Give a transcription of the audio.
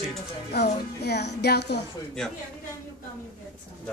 Oh, yeah, darker. Yeah. Every time you come, you get some.